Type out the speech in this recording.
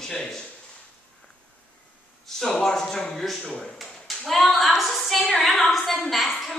Chase. So why don't you tell me your story? Well, I was just standing around, all of a sudden Max come